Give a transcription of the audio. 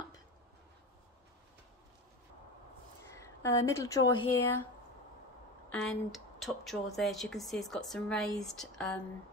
Middle drawer here and top drawer there. As you can see, it's got some raised